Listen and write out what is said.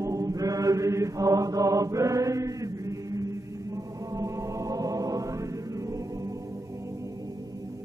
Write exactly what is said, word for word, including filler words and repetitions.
Mary had a baby.